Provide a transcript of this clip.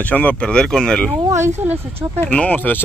Echando a perder con el... No, ahí se les echó a perder. No, se les